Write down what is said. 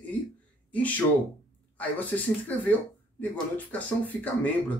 e em show. Aí você se inscreveu, ligou a notificação, fica membro.